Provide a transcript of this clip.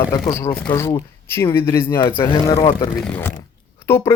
А також розкажу, чим відрізняється генератор від нього. Хто